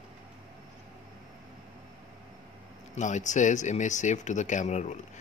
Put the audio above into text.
Now it says image saved to the camera roll.